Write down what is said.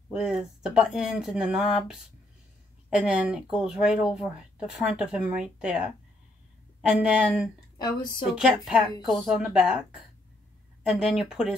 with the buttons and the knobs, and then it goes right over the front of him right there. And then I was so the jetpack goes on the back, and then you put his